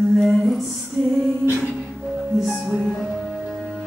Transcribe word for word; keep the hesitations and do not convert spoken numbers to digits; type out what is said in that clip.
Let it stay this way.